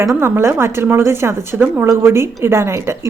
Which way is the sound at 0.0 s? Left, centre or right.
Right.